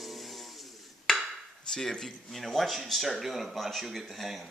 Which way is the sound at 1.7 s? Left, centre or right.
Centre.